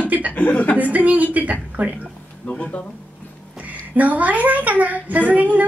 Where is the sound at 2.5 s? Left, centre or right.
Left.